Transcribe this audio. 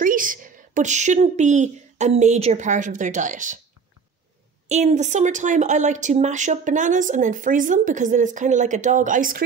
Treat, but shouldn't be a major part of their diet. In the summertime, I like to mash up bananas and then freeze them because then it's kind of like a dog ice cream.